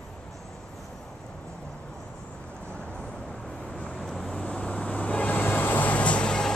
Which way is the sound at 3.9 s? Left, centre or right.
Centre.